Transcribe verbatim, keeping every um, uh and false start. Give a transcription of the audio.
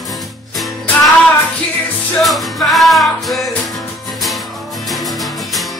I kissed your mouth.